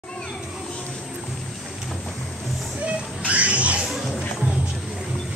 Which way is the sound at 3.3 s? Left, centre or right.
Right.